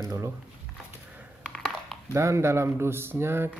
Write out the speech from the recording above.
Dulu. Dan dalam dusnya.